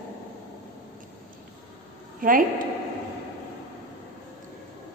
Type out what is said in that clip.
Right?